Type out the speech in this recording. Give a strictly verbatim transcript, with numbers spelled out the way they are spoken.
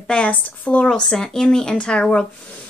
Best floral scent in the entire world.